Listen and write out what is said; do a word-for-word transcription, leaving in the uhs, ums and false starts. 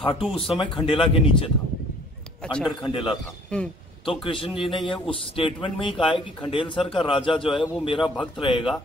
खाटू उस समय खंडेला के नीचे था, अच्छा। अंडर खंडेला था। तो कृष्ण जी ने ये उस स्टेटमेंट में ही कहा है कि खंडेलसर का राजा जो है वो मेरा भक्त रहेगा।